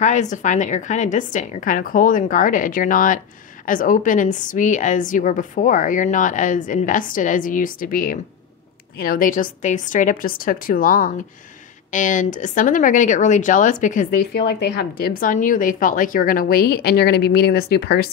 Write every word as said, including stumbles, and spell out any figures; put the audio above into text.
To find that you're kind of distant, you're kind of cold and guarded. You're not as open and sweet as you were before. You're not as invested as you used to be. You know, they just, they straight up just took too long. And some of them are gonna get really jealous because they feel like they have dibs on you. They felt like you were gonna wait and you're gonna be meeting this new person.